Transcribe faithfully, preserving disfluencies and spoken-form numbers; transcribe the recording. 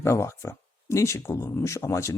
Vakfı. Ne için kullanılmış? Amacı.